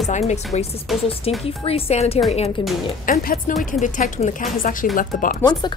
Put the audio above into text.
Design makes waste disposal stinky-free, sanitary, and convenient. And PetSnowy can detect when the cat has actually left the box. Once the